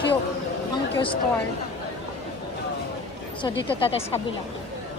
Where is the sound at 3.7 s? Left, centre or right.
Centre.